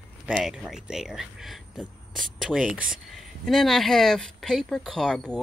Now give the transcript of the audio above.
bag right there, the twigs. And then I have paper cardboard.